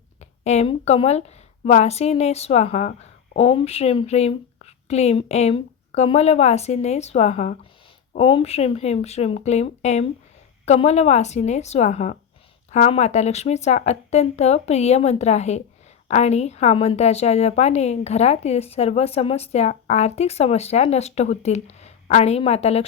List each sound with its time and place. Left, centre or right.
0.2 s a woman's voice: left